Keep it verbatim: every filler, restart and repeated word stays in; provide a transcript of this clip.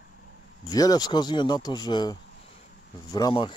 Wiele wskazuje na to, że w ramach